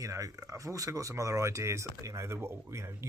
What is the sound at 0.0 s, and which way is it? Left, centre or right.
Speech, right.